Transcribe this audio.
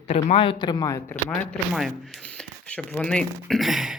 Тримаю, тримаю, тримаю, тримаю, щоб вони.